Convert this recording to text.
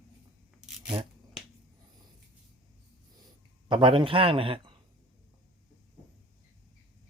นะ ปรับลายด้านข้างนะฮะ